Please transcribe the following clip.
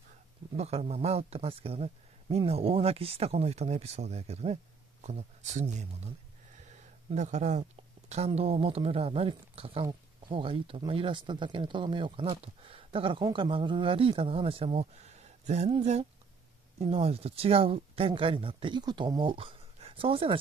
だからまあ迷ってますけどね。みんな大泣きしたこの人のエピソードやけどね。このスニエモのね。だから感動を求めるあまり書かん方がいいと。まあ、イラストだけにとどめようかなと。だから今回マルガリータの話はもう全然今までと違う展開になっていくと思う。そうせな。